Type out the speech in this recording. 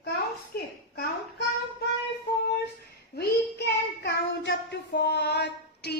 Count, skip, count, count by fours. We can count up to 40.